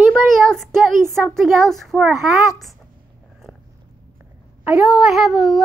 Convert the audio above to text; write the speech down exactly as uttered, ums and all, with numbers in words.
Anybody else get me something else for a hat? I know I have a